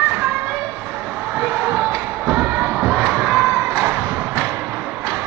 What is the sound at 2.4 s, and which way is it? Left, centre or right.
Music, right.